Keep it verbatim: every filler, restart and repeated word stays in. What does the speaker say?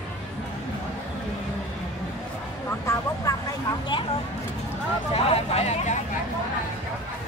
Còn tàu bốn lăm đây còn vé luôn.